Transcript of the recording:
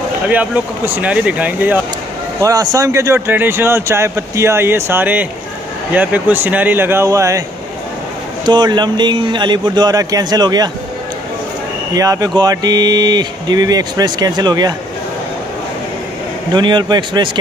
अभी आप लोग को कुछ सिनारी दिखाएंगे। और आसाम के जो ट्रेडिशनल चाय पत्तियाँ, ये सारे यहाँ पे कुछ सिनारी लगा हुआ है। तो लमडिंग अलीपुर द्वारा कैंसिल हो गया, यहाँ पे गुवाहाटी DBB express cancel हो गया, डोनियोल्पो एक्सप्रेस।